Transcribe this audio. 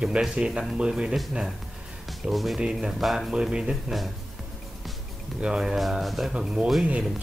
Dùng Dashi 50 ml nè, rượu mirin là 30 ml nè. Rồi tới phần muối thì mình.